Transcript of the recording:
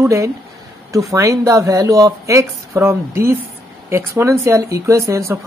Student, to find the value of x from this exponential equation, so